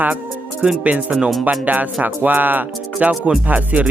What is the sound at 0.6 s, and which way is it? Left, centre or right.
Speech, right.